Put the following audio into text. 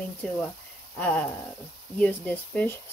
To use this fish.